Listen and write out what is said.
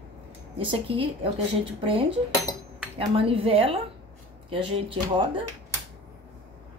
Esse aqui é o que a gente prende, é a manivela que a gente roda.